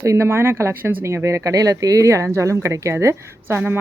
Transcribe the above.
So இந்த மாதிரியான collections நீங்கள் வேறு கடையில் தேடி அலைஞ்சாலும் கிடைக்காது. ஸோ அந்த